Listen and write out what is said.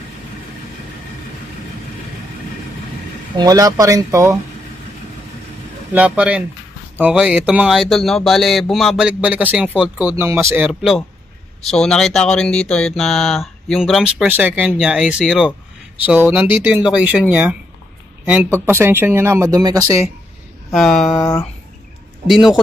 Kung wala pa rin to, wala pa rin. Okay, ito mga idol, no? Bale, bumabalik-balik kasi yung fault code ng mass airflow. So, nakita ko rin dito na yung grams per second niya ay 0. So, nandito yung location niya. And pagpasensya niya na, madumi kasi dinukot.